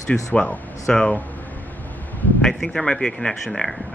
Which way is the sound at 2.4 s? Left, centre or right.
Centre.